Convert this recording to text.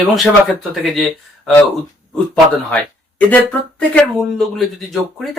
এবং সেবা ক্ষেত্র থেকে যে উৎপাদন হয়, এদের প্রত্যেকের মূল্যগুলো যদি যোগ করি।